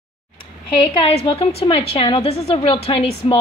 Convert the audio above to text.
Hey guys, welcome to my channel. This is a real tiny small